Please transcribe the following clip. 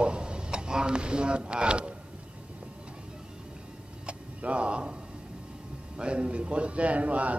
On Srimad Bhagavatam. So, when the question was